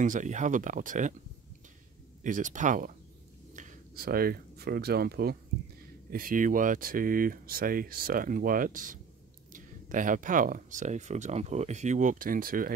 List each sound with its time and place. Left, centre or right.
0.0 s speech: right
2.2 s speech: right